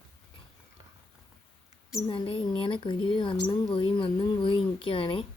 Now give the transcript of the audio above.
എന്നാണ്ട് ഇങ്ങനെ കുരുവി വന്നും പോയി വന്നും പോയി നിൽക്കുവാണേ.